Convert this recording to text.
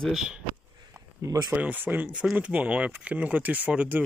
Mas foi muito bom, não é? Porque nunca estive fora de